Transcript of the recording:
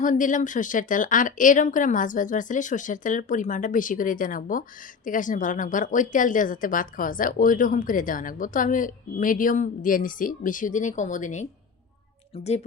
এখন দিলাম সর্ষের তেল। আর এরম করে মাছ ভাজবার চাইলে সর্ষের তেলের পরিমাণটা বেশি করে দেওয়া লাগবো, ঠিক আছে, ভালো লাগবো। আর ওই তেল দিয়ে যাতে ভাত খাওয়া যায় ওই রকম করে দেওয়া লাগবো। তো আমি মিডিয়াম দিয়ে নিছি, বেশিও দিনে কমও দিনে যে।